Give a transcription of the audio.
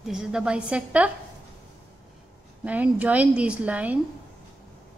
This is the bisector, and join this line.